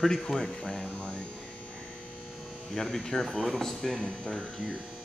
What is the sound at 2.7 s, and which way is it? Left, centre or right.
Speech, centre.